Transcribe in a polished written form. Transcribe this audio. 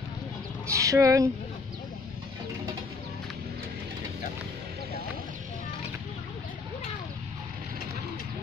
Sương.